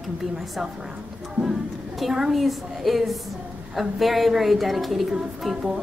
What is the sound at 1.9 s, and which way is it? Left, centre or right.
A woman's voice, centre.